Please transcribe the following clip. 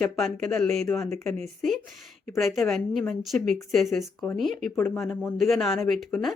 చెప్పాను కదా లేదు అందుకనేసి. ఇప్పుడైతే అవన్నీ మంచిగా మిక్స్ చేసేసుకొని ఇప్పుడు మనం ముందుగా నానబెట్టుకున్న